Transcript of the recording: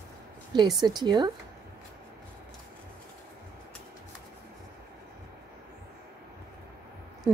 Place it here.